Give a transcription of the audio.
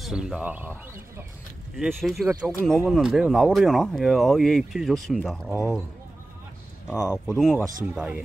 좋습니다. 이제 3시가 조금 넘었는데요. 나오려나? 예, 예, 입질이 좋습니다. 어우, 아, 고등어 같습니다. 예.